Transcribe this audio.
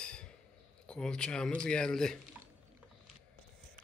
Kolçağımız geldi.